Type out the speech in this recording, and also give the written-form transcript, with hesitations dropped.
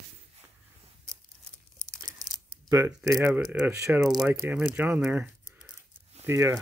But they have a shadow-like image on there. The